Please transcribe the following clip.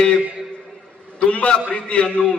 ತುಂಬಾ ಪ್ರೀತಿಯನ್ನು.